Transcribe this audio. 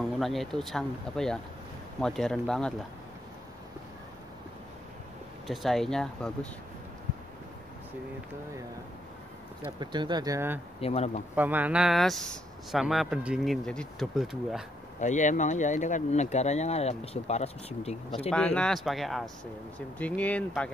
Bangunannya itu apa ya, modern banget lah. Desainnya bagus. Sini itu ya, setiap gedung itu ada Gimana, Bang? Pemanas sama pendingin, jadi double dua. Iya emang ya, ini kan negaranya kan ada musim panas, musim dingin. Musim Pasti panas pakai AC, musim dingin pakai.